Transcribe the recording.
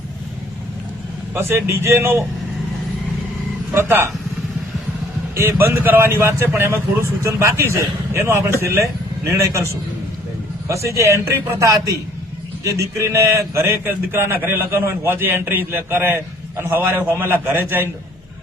પછી ડીજે નો પ્રથા એ બંધ કરવાની વાત છે, પણ એમાં થોડું સૂચન બાકી છે, એનો આપણે છેલ્લે નિર્ણય કરશું. પછી જે એન્ટ્રી પ્રથા હતી, જે દીકરીને ઘરે કે દીકરાના ઘરે લગ્ન હોય ને હોજે એન્ટ્રી એટલે કરે અને સવારે હોમેલા ઘરે જઈને.